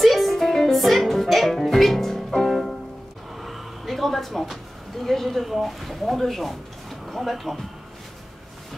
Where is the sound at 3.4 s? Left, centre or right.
Centre.